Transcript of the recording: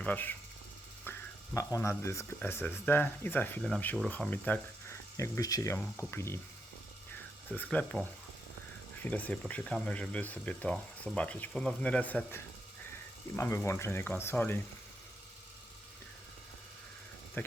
Ponieważ ma ona dysk SSD i za chwilę nam się uruchomi tak, jakbyście ją kupili ze sklepu. Chwilę sobie poczekamy, żeby sobie to zobaczyć. Ponowny reset i mamy włączenie konsoli. Tak.